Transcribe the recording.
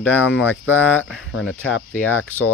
Down like that. We're going to tap the axle